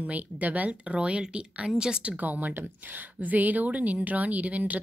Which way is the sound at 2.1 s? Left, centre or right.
Right.